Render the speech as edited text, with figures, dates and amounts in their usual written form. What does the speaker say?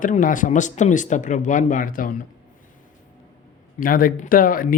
నా సమస్తం ఇస్తా ప్రభు అని పాడుతూ ఉన్నాం. నా దగ్గర.